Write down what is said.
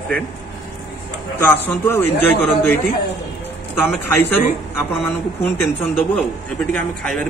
Friend. ତ ଆସନ୍ତୁ ଆଉ ଏନ୍ଜୟ କରନ୍ତୁ ଏଇଠି। ତ ଆମେ ଖାଇସାରୁ, ଆପଣମାନଙ୍କୁ ପୁଣି ଟେନସନ ଦବୁ। ଆଉ ଏବେ ଟିକେ ଆମେ ଖାଇବାରେ।